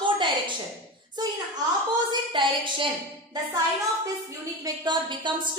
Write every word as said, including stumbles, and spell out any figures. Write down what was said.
Direction. So in opposite direction, the sign of this unit vector becomes